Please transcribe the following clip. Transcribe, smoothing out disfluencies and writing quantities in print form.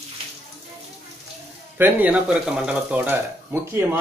பெண் இனப்பெருக்க மண்டலத்தோட முக்கியமான